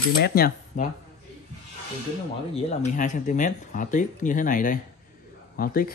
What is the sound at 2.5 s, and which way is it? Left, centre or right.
Speech, left.